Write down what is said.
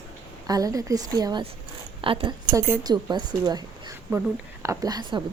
आला ना क्रिस्पी आवाज? आता सगळ्यांचे उपवास सुरू आहे, म्हणून आपला हा साबुदाणा.